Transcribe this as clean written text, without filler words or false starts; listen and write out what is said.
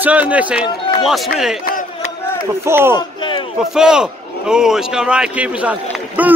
Turn this in, last minute, for four, for four. Oh, it's gone right, keeper's hand. Boom.